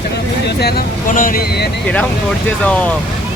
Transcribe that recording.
কোনো কিরম করছে সব।